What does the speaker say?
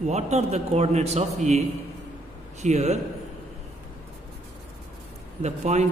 What are the coordinates of A? Here the point